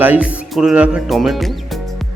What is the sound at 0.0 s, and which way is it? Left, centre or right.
Speech, centre.